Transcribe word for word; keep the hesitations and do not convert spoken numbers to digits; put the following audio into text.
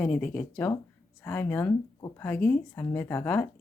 되겠죠. 사면 곱하기 삼 미터가.